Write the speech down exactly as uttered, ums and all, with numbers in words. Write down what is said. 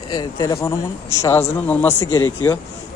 E, telefonumun şarjının olması gerekiyor.